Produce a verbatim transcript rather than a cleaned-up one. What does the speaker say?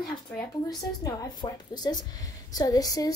I have three Appaloosas. No, I have four Appaloosas. So this is.